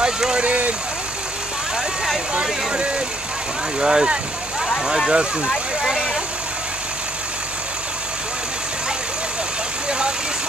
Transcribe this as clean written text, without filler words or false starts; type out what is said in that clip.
Bye, Jordan. Okay, bye, Jordan. Bye, guys. Bye, Justin. Bye, Jordan. Give me a hug. Give me a